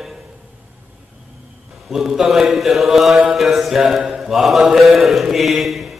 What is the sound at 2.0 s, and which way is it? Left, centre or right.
Mantra, centre.